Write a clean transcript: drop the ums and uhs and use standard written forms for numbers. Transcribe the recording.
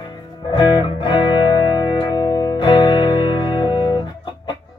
(no speech)